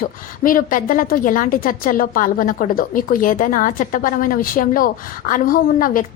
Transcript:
మీరు పెద్దలతో ఎలాంటి చర్చల్లో పాల్గొనకూడదు. మీకు ఏదైనా చట్టపరమైన విషయంలో అనుభవం ఉన్న వ్యక్తి.